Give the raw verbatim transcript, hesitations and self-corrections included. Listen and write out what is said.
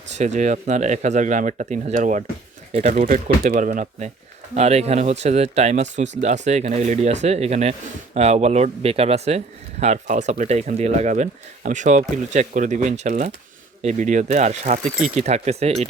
হচ্ছে যে আপনার এক হাজার গ্রামেরটা তিন হাজার ওয়াট, এটা রোটেট করতে পারবেন আপনি। আর এখানে হচ্ছে যে টাইমার সুইচ আছে, এখানে এলইডি আছে, এখানে ওভারলোড ব্রেকার আছে, আর পাওয়ার সাপ্লাইটা এখান দিয়ে লাগাবেন। আমি সব কিছু চেক করে দিব ইনশাল্লাহ এই ভিডিওতে। আর সাথে কি কি থাকতেছে।